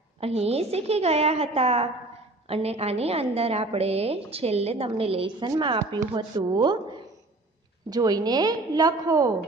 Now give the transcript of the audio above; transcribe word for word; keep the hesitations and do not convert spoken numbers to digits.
અહીં શીખી ગયા હતા. અને આની અંદર આપણે છેલ્લે તમને લેસનમાં આપ્યું હતું, જોઈને લખો.